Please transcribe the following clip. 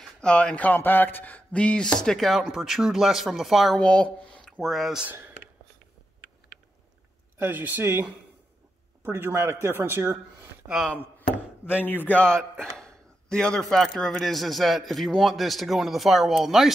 And compact. These stick out and protrude less from the firewall, whereas, as you see, pretty dramatic difference here. Then you've got the other factor of it is that if you want this to go into the firewall nice.